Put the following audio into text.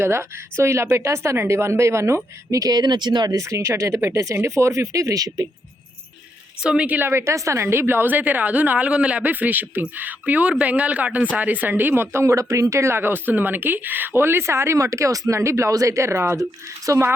కదా. సో ఇలా పెట్టేస్తానండి one by one. మీకు ఏది నచ్చిందో అది స్క్రీన్ షాట్ అయితే పెట్టేసేయండి. 450 free shipping. So మీకు ఇలా పెట్టేస్తానండి. బ్లౌజ్ అయితే రాదు. 450 free shipping. Pure Bengal cotton saris అండి. మొత్తం కూడా ప్రింటెడ్ లాగా వస్తుంది మనకి. ఓన్లీ శారీ మట్టుకే వస్తుందండి, బ్లౌజ్ అయితే రాదు. సో మా